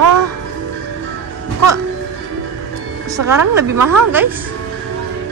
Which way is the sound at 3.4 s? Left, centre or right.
Right.